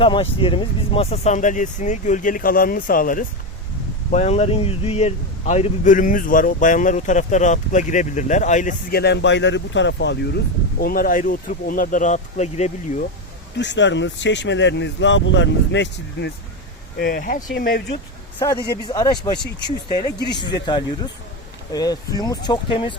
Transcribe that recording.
Amaçlı yerimiz. Biz masa sandalyesini, gölgelik alanını sağlarız. Bayanların yüzdüğü yer ayrı bir bölümümüz var. O bayanlar o tarafta rahatlıkla girebilirler. Ailesiz gelen bayları bu tarafa alıyoruz. Onlar ayrı oturup onlar da rahatlıkla girebiliyor. Duşlarınız, çeşmeleriniz, lavabolarınız, mescidiniz, her şey mevcut. Sadece biz araç başı 200 TL giriş ücreti alıyoruz. Suyumuz çok temiz.